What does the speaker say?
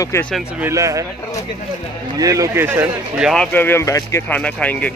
Location से मिला है ये लोकेशन, यहाँ पे अभी हम बैठ के खाना खाएंगे।